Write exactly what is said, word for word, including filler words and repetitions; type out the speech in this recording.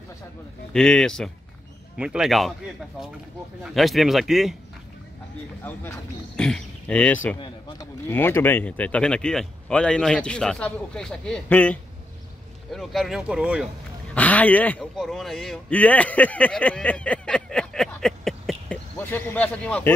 Isso. Muito legal. Aqui, pessoal, já estivemos aqui. Aqui, a última aqui. Isso. Muito bem, gente. Tá vendo aqui? Olha aí nós a gente está. Você sabe o que é isso aqui? Sim. Eu não quero nenhum coroio. Ah, é? É o corona aí, ó. E é? Você começa de uma coisa.